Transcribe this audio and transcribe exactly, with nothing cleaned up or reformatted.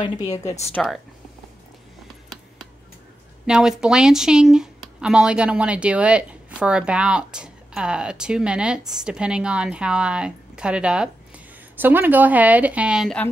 Going to be a good start. Now with blanching, I'm only gonna wanna do it for about, uh, two minutes, depending on how I cut it up. So I'm gonna go ahead and I'm